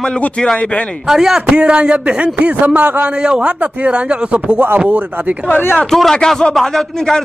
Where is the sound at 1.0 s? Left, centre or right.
Centre.